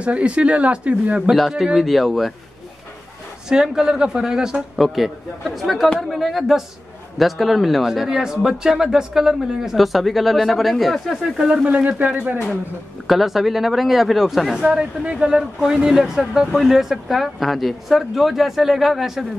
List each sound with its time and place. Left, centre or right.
0.0 s speech: centre
1.3 s speech: centre
3.4 s speech: centre
11.6 s speech: right
13.0 s speech: centre
14.5 s speech: centre